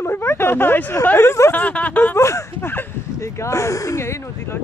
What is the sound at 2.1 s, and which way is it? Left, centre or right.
Speech, left.